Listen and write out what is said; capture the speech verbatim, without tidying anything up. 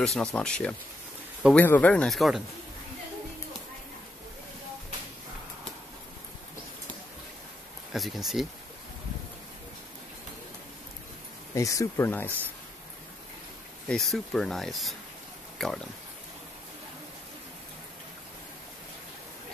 There's not much here. But we have a very nice garden. As you can see. A super nice, a super nice garden.